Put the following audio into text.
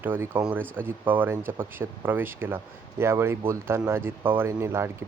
राष्ट्रवादी काँग्रेस अजित पवार यांच्या पक्षात प्रवेश केला. यावेळी बोलताना अजित पवार यांनी लाडकी.